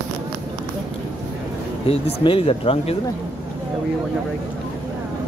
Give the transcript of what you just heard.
This male is a drunk, isn't it? How are you on your break?